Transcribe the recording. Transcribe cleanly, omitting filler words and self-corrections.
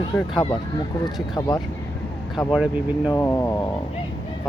খাবার, মুখরোচক খাবার, খাবারে বিভিন্ন।